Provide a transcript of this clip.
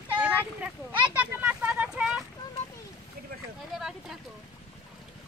এই তো একটা মাছ পাওয়া যাচ্ছে। এই যে বাটিতে রাখো।